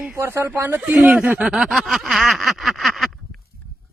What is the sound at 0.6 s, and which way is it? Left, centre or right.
Speech, right.